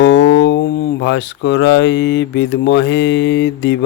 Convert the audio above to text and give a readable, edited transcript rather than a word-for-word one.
ওম ভাস্করায় বিদ্মহে।